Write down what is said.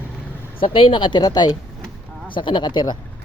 Saan kayo nakatira, tay? Saan ka nakatira?